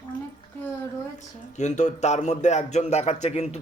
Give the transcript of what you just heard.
অনেক রয়েছে। কিন্তু তার মধ্যে একজন দেখাচ্ছে কিন্তু।